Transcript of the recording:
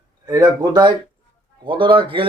এটা কোথায় কতটা খেলে।